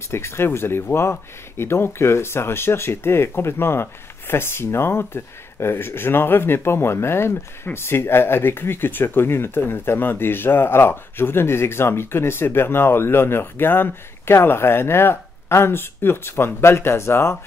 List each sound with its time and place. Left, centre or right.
0.1 s speech: left